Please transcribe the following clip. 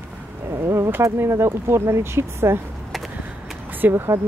В выходные надо упорно лечиться. Все выходные.